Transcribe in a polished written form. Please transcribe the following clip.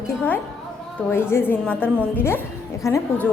কি হয়। তো এই যে জিনমাতার মন্দিরে এখানে পুজো।